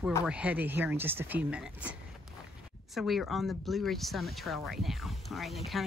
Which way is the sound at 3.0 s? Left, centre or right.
Centre.